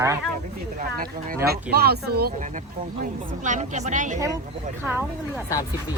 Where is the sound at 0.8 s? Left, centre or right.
Right.